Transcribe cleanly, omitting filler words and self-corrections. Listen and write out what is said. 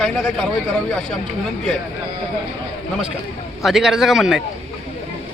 काही ना काही कारवाई करावी अशी आमची विनंती आहे. नमस्कार. अधिकाऱ्याचं का म्हणणं आहे?